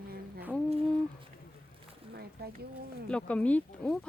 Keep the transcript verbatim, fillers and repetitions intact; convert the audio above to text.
โอ้ ไม้พะยุง แล้วก็มีโอ้